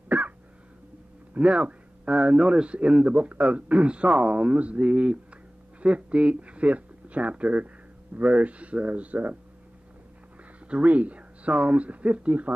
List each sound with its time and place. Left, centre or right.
1.3 s speech: right
10.7 s speech: right